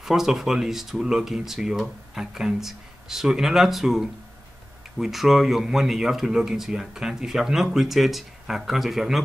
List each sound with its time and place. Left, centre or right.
0.0 s speech: centre